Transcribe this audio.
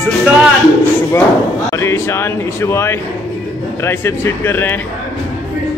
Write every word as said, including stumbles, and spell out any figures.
सुल्तान, शुभम और ईशान, ईशु भाई triceps hit कर रहे हैं।